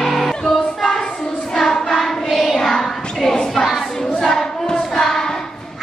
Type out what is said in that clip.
Dos passos cap enrere, tres passos al costat.